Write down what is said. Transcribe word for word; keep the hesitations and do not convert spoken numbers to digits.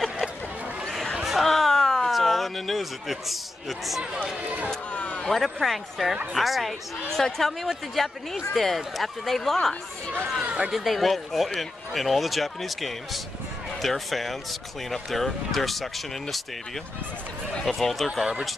It's all in the news. It, it's it's What a prankster. All right. Yes, he is. So tell me what the Japanese did after they lost. Or did they lose? well, all, in in all the Japanese games, their fans clean up their their section in the stadium of all their garbage.